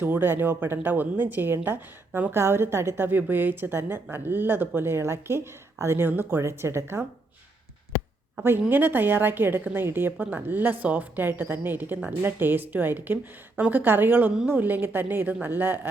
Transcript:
ചൂട് അനുഭവപ്പെടേണ്ട, ഒന്നും ചെയ്യേണ്ട. നമുക്ക് ആ ഒരു തടിത്തവി ഉപയോഗിച്ച് തന്നെ നല്ലതുപോലെ ഇളക്കി അതിനെ ഒന്ന് കുഴച്ചെടുക്കാം. അപ്പോൾ ഇങ്ങനെ തയ്യാറാക്കി എടുക്കുന്ന ഇടിയപ്പം നല്ല സോഫ്റ്റായിട്ട് തന്നെ ഇരിക്കും, നല്ല ടേസ്റ്റും ആയിരിക്കും. നമുക്ക് കറികളൊന്നും ഇല്ലെങ്കിൽ തന്നെ ഇത് നല്ല